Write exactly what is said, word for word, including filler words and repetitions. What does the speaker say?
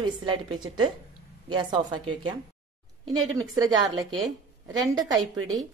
വിസിലടുപ്പിച്ചിട്ട് gas ഓഫാക്കി വെക്കാം. ഇനി ഒരു മിക്സിയുടെ ജാറിലേക്ക് രണ്ട് കൈപ്പിടി.